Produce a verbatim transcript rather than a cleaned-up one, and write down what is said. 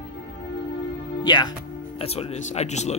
Yeah, that's what it is. I just looked.